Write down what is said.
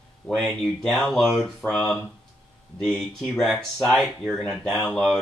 When you download from the T-Rex site, you're going to download